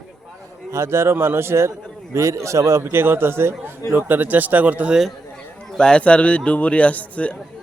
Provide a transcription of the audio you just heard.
হাজারো মানুষের ভিড়, সবাই অপেক্ষা করতেছে, লোকটার চেষ্টা করতেছে। ফায়ার সার্ভিস ডুবুরি আসছে।